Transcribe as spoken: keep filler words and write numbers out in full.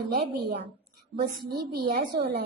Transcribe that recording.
बिया बसली बिया सोलायला.